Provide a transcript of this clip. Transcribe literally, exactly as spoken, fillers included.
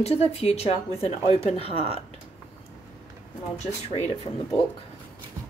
Into the future with an open heart. And I'll just read it from the book.